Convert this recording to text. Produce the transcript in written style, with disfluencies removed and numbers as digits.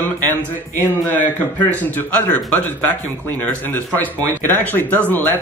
And in comparison to other budget vacuum cleaners in this price point, it actually doesn't let